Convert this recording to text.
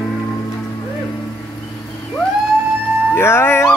Yeah.